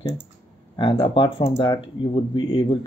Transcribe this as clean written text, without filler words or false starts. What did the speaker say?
Okay, and apart from that, you would be able